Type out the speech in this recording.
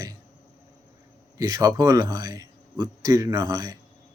যে সফল হয়, উত্তীর্ণ হয়।